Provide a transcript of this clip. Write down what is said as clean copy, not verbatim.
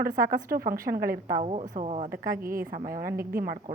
ನೋಡಿರಿ, ಸಾಕಷ್ಟು ಫಂಕ್ಷನ್ಗಳಿರ್ತಾವೆ. ಸೊ ಅದಕ್ಕಾಗಿ ಸಮಯವನ್ನು ನಿಗದಿ ಮಾಡ್ಕೊಳ್ಳಿ.